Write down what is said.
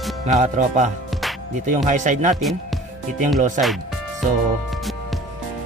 Mga katropa, dito yung high side natin, dito yung low side. So,